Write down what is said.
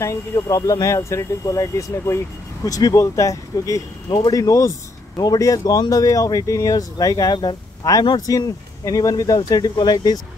की जो प्रॉब्लम है अल्सरेटिव कोलाइटिस में, कोई कुछ भी बोलता है क्योंकि nobody knows, nobody has gone the way of 18 years like I have done. I have not seen anyone with ulcerative colitis.